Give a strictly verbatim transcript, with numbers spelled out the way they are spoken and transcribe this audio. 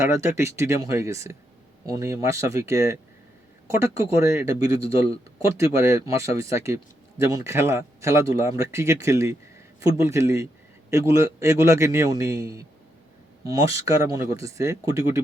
তো একটা স্টেডিয়াম হয়ে গেছে। উনি মাশরাফিকে কটাক্ষ করে, এটা বিরোধী দল করতে পারে মাশরাফি সাকিব। যেমন খেলা, খেলাধুলা, আমরা ক্রিকেট খেলি, ফুটবল খেলি, এগুলো এগুলাকে নিয়ে উনি মস্কারা মনে করতেছে। কোটি কোটি।